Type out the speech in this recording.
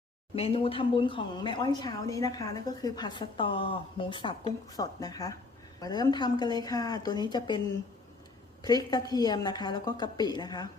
เมนูทำบุญของแม่อ้อยเช้านี้นะคะนั่นก็คือผัดสะตอหมูสับกุ้งสดนะคะมาเริ่มทำกันเลยค่ะ ตัวนี้จะเป็น พริกกระเทียมนะคะ แล้วก็กะปินะคะ